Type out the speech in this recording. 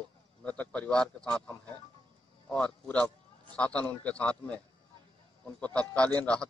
मृतक परिवार के साथ हम हैं और पूरा शासन उनके साथ में, उनको तत्कालीन राहत।